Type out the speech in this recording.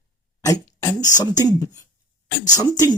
I am something.